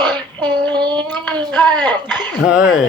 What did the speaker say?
Hi.